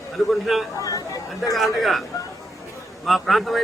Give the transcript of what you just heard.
అనుకుంటున్నా. అంతేకాకుండా మా ప్రాంతం.